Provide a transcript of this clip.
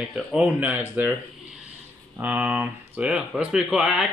Make their own knives there. So yeah, that's pretty cool. I